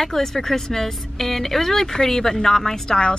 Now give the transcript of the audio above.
Necklace for Christmas, and it was really pretty, but not my style.